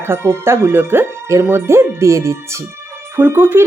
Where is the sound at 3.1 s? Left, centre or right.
Right.